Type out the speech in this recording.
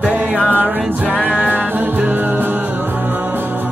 They are in Xanadu.